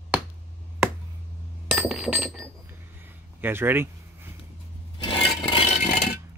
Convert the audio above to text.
You guys ready?